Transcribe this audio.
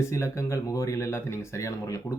இலக்கங்கள், முகவரிகள் எல்லாத்தையும் நீங்கள் சரியான முறையில்.